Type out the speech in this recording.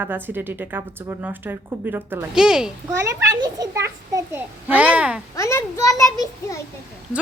কাদা ছিটে টিটে কাপড় চোপড় নষ্ট হয়, খুব বিরক্ত লাগে। কি ঘরে পানি ছিটে আসতেছে। হ্যাঁ। অনেক জলে বৃষ্টি হইতেছে।